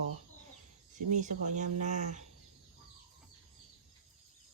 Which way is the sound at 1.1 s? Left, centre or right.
Right.